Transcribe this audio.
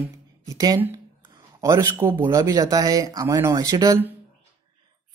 Ethane और इसको बोला भी जाता है अमाइनो एसिडल।